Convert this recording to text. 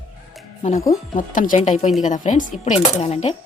మనకు మొత్తం జాయింట్ అయిపోయింది కదా ఫ్రెండ్స్. ఇప్పుడు ఏం చేయాలంటే